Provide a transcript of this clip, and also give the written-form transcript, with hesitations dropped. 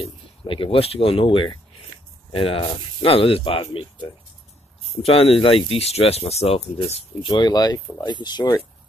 Like a rush to go nowhere. And I don't know, this bothers me, but I'm trying to like de-stress myself and just enjoy life. But life is short.